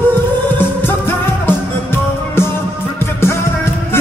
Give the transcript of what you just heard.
저 대답 없는 노을로 붉게 타는.